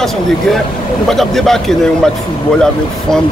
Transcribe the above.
De gè, nou pa t ap debake nan yon match foutbòl avèk fanm.